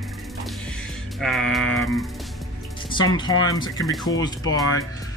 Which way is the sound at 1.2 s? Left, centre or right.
Centre.